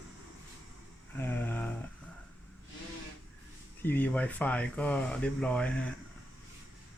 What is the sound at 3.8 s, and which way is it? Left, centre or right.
Speech, centre.